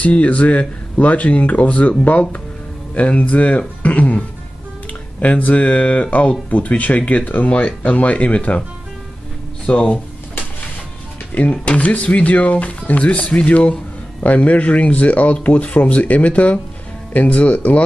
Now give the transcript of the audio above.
See the lightning of the bulb and the output which I get on my emitter. So in this video I'm measuring the output from the emitter, and the